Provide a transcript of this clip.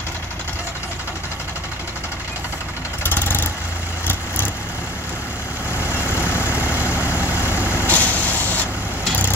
(no speech)